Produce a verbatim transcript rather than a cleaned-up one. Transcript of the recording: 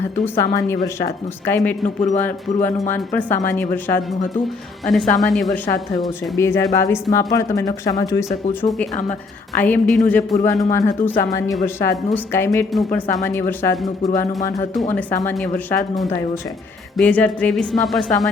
હતું સામાન્ય વરસાદનું. સ્કાયમેટનું પૂર્વા પૂર્વાનુમાન પણ સામાન્ય વરસાદનું હતું અને સામાન્ય વરસાદ થયો છે. બે હજાર બાવીસમાં પણ તમે નકશામાં જોઈ શકો છો કે આમાં આઈએમડીનું જે પૂર્વાનુમાન હતું સામાન્ય વરસાદનું, સ્કાયમેટનું પણ સામાન્ય વરસાદનું પૂર્વાનુમાન હતું અને સામાન્ય વરસાદ નોંધાયો છે. બે હજાર ત્રેવીસમાં પણ સામાન્ય.